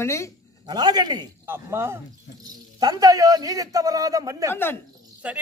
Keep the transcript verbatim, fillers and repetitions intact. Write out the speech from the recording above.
நலாகண்ணி அம்மா, தந்தையோ நீதி தவறாத மன்னன். மன்னன். சரி.